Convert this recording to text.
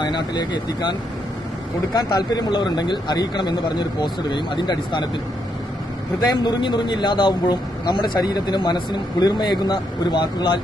വയനാട്ടിലേക്ക് എത്തിക്കാൻ കൊടുക്കാൻ താല്പര്യമുള്ളവരുണ്ടെങ്കിൽ അറിയിക്കണമെന്ന് പറഞ്ഞൊരു പോസ്റ്റ് ഇടുകയും അതിന്റെ അടിസ്ഥാനത്തിൽ ഹൃദയം നുറുങ്ങി നുറുങ്ങി ഇല്ലാതാവുമ്പോഴും നമ്മുടെ ശരീരത്തിനും മനസ്സിനും കുളിർമയേകുന്ന ഒരു വാക്കുകളാൽ.